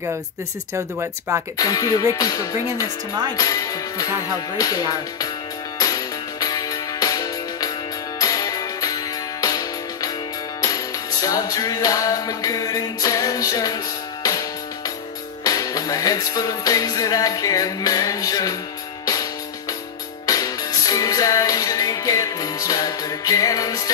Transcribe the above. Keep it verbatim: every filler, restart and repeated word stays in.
Goes. This is Toad the Wet Sprocket. Thank you to Ricky for bringing this to mind. I forgot how great they are. It's hard to rely on my good intentions when my head's full of things that I can't mention. Seems I usually get things right, but I can't understand.